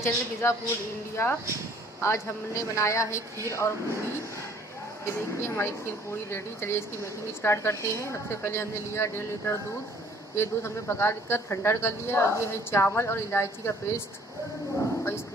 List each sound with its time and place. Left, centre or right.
0.0 s speech: left